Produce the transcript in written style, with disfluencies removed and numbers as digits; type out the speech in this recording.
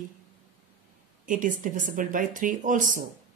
It is divisible by 3 also.